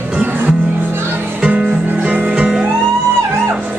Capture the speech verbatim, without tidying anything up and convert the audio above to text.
(no speech)